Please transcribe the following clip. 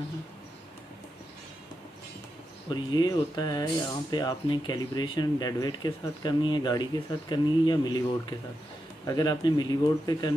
और ये होता है यहाँ पे आपने calibration dead weight के साथ करनी है, गाड़ी के साथ करनी है या मिली वोल्ट के साथ। अगर आपने मिली वोल्ट पे करनी।